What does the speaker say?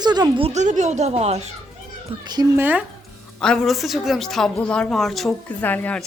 Hocam, burada da bir oda var. Bakayım mı? Ay, burası çok güzelmiş. Tablolar var. Çok güzel gerçekten.